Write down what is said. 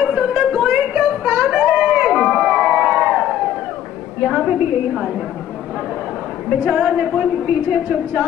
From the Goenka family. यहाँ पे भी यही हाल है। बेचारा निपुण पीछे चुपचाप।